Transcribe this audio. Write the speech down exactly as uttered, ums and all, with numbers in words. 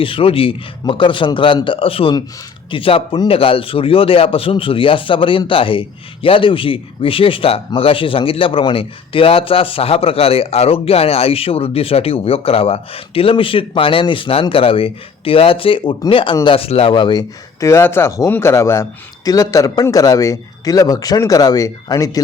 रोजी मकर संक्रांत असून तिचा पुण्यकाल सूर्योदयापासून सूर्यास्तापर्यंत आहे. या दिवशी विशेषतः मगाशी सांगितल्याप्रमाणे तिळाचा सहा प्रकारे आरोग्य आणि आयुष्यवृद्धीसाठी उपयोग करावा. तिलमिश्रित पाण्याने स्नान करावे. तिळाचे उटणे अंगास लावावे. तिळाचा होम करावा. तिल तर्पण करावे. तिलभक्षण करावे आणि तिल.